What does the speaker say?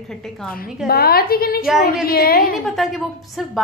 खट्टे काम नहीं कर रहे। बात ही करनी छोड़ दी या इन्हें अभी तक ये नहीं पता कि वो सिर्फ।